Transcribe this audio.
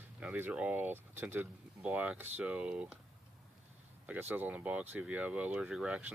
Now these are all tinted black, so like it says on the box, if you have allergic reactions.